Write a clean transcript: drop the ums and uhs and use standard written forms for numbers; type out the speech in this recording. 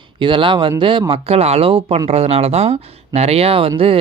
இதெல்லாம் வந்து மக்கள் அலோவ் பண்ணுறதுனால தான் நிறையா வந்து.